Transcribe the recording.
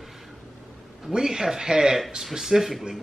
We have had specifically,